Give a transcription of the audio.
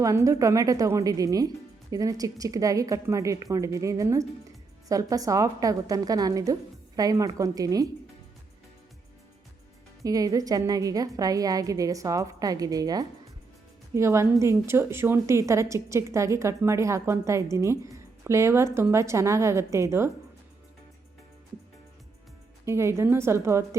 ಒಂದು ಟೊಮೆಟೊ ತೊಗೊಂಡಿದ್ದೀನಿ. ಇದನ್ನು ಚಿಕ್ಕ ಚಿಕ್ಕದಾಗಿ ಕಟ್ ಮಾಡಿ ಇಟ್ಕೊಂಡಿದ್ದೀನಿ. ಇದನ್ನು ಸ್ವಲ್ಪ ಸಾಫ್ಟ್ ಆಗೋ ತನಕ ನಾನಿದು ಫ್ರೈ ಮಾಡ್ಕೊತೀನಿ. ಈಗ ಇದು ಚೆನ್ನಾಗಿ ಈಗ ಫ್ರೈ ಆಗಿದೆ, ಈಗ ಸಾಫ್ಟ್ ಆಗಿದೆ. ಈಗ 1 ಇಂಚು ಶುಂಠಿ ಈ ಥರ ಚಿಕ್ಕ ಚಿಕ್ಕದಾಗಿ ಕಟ್ ಮಾಡಿ ಹಾಕ್ಕೊತಾ ಇದ್ದೀನಿ. ಫ್ಲೇವರ್ ತುಂಬ ಚೆನ್ನಾಗಾಗುತ್ತೆ ಇದು. ಈಗ ಇದನ್ನು ಸ್ವಲ್ಪ ಹೊತ್ತು.